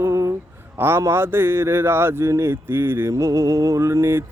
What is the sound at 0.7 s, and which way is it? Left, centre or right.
A man's voice, right.